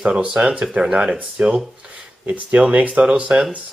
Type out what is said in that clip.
Total sense. If they're not, it still makes total sense.